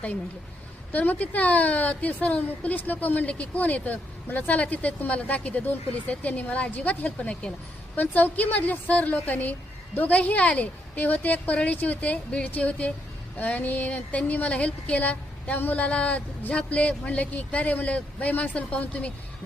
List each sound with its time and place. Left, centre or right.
0.9 s a woman's voice: left